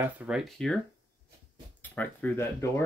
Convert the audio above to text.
Right here, right through that door.